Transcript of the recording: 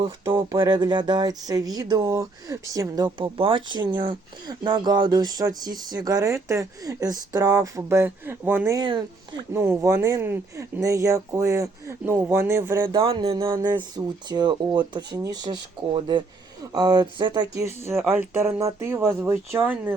Хто переглядає це відео, всім до побачення. Нагадую, що ці сигарети з Б, вони, ну, вони ніякої, ну, вони вреда не нанесуть, точніше шкоди. А це такі ж альтернатива звичайним.